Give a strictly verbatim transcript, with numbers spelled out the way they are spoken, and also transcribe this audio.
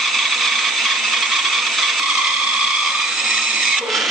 (no speech)